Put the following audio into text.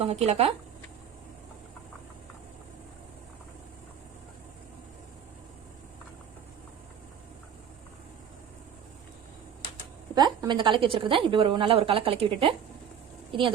கீழக்கா. இப்போ நம்ம இந்த கலக்கி வச்சிருக்கிறத இப்படி ஒரு நல்லா ஒரு கலக்கி விட்டுட்டு இதையும்.